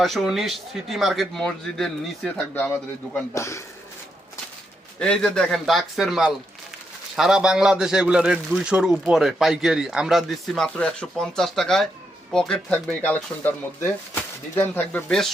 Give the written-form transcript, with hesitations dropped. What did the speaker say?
619 city market মসজিদের নিচে থাকবে আমাদের এই দোকানটা। এই যে দেখেন ডাক্সের মাল, সারা বাংলাদেশে এগুলো রেট 200-র উপরে পাইকারি, আমরা দিচ্ছি মাত্র 150 টাকায়। পকেট থাকবে এই কালেকশনটার মধ্যে, ডিজাইন থাকবে বেশ।